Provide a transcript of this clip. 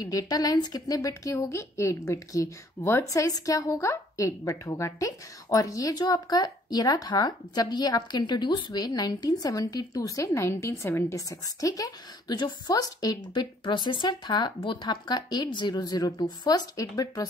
Data lines कितने bit की होगी? 8 बिट की। वर्ड साइज क्या होगा? 8 बिट होगा, ठीक। और ये जो आपका एरा था जब ये आपके इंट्रोड्यूस हुए 1972 से 1976, ठीक है। तो जो first 8 bit processor था वो था आपका 8002। First 8 bit.